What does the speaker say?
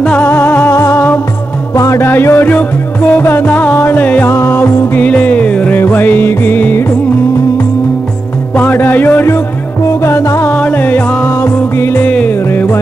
നാം പടയൊരുക്കുക നാളെയാവുകിലേറെ വൈകിടും. പടയൊരുക്കുക നാളെയാവുകിലേറെ.